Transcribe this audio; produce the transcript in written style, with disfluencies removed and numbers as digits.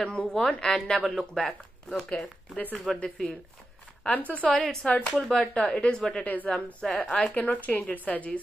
Move on and never look back. Okay, this is what they feel. I'm so sorry, it's hurtful, but it is what it is. I cannot change it, Saggies.